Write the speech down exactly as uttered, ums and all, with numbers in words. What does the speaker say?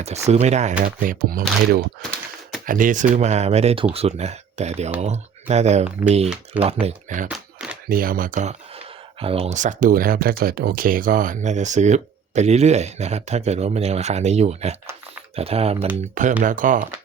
จะซื้อไม่ได้นะครับเนี่ยผมมาให้ดู อันนี้ซื้อมาไม่ได้ถูกสุดนะ แต่เดี๋ยวน่าจะมีล็อตหนึ่งนะครับ นี่เอามาก็ ลองซักดูนะครับ ถ้าเกิดโอเคก็น่าจะซื้อไปเรื่อยๆนะครับ ถ้าเกิดว่ามันยังราคานี้อยู่นะ แต่ถ้ามันเพิ่มแล้วก็